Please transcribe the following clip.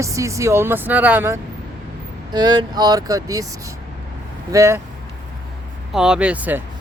Cc olmasına rağmen ön arka disk ve ABS.